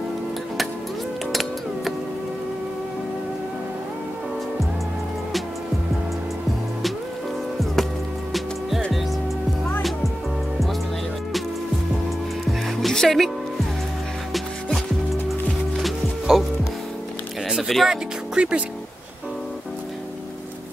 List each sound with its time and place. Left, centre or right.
1.3 s music: centre
8.3 s music: centre
12.4 s music: centre
15.8 s music: centre
17.5 s music: centre
17.8 s speech: centre